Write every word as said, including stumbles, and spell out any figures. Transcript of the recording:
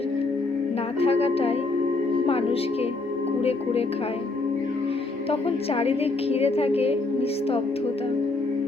না থাকাটাই মানুষকে কুরে কুরে খায়। তখন চারিদিক ঘিরে থাকে নিস্তব্ধতা।